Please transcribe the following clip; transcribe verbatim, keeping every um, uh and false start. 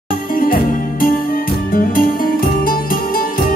Tinggal.